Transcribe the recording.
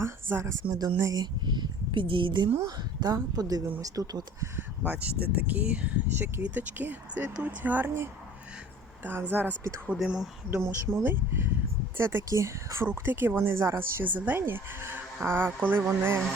Зараз ми до неї підійдемо та подивимось. Тут, от, бачите, такі ще квіточки цвітуть гарні. Так, зараз підходимо до мушмули. Це такі фруктики, вони зараз ще зелені, а коли вони